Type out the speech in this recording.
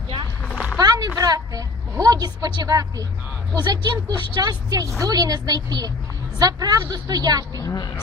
Пане брате, годі спочивати, у затінку щастя й долі не знайти, за правду стояти.